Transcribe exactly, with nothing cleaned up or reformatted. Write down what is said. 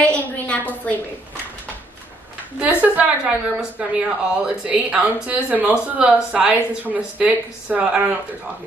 And green apple flavored. This is not a ginormous gummy at all. It's eight ounces and most of the size is from the stick, so I don't know what they're talking